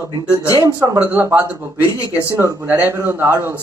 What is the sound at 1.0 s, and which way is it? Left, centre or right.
Speech, right.